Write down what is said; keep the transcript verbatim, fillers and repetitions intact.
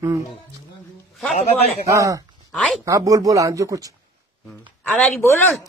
सच बोले। हाँ हाँ। आई। हाँ बोल बोल, हाँ जो कुछ। अगाडि बोलो।